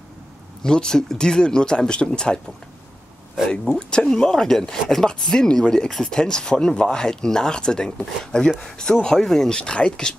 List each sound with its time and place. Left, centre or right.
0.6 s speech: centre
3.7 s speech: left
4.0 s speech: centre
9.6 s speech: left